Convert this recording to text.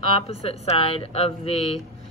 Opposite side of the